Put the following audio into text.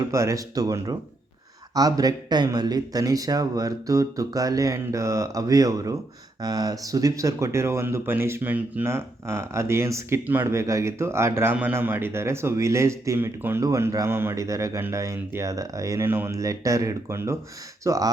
ಸ್ವಲ್ಪ ರೆಸ್ಟ್ ತೊಗೊಂಡ್ರು. ಆ ಬ್ರೇಕ್ ಟೈಮಲ್ಲಿ ತನಿಷಾ, ವರ್ತೂರ್, ತುಕಾಲಿ ಆ್ಯಂಡ್ ಅವಿ ಅವರು ಸುದೀಪ್ ಸರ್ ಕೊಟ್ಟಿರೋ ಒಂದು ಪನಿಷ್ಮೆಂಟ್ನ ಅದೇನು ಸ್ಕಿಟ್ ಮಾಡಬೇಕಾಗಿತ್ತು, ಆ ಡ್ರಾಮಾನ ಮಾಡಿದ್ದಾರೆ. So village theme ಇಟ್ಕೊಂಡು ಒಂದು ಡ್ರಾಮಾ ಮಾಡಿದ್ದಾರೆ, ಗಂಡ ಹೆಂಡತಿ ಆದ ಏನೇನೋ ಒಂದು ಲೆಟರ್ ಹಿಡ್ಕೊಂಡು. ಸೊ.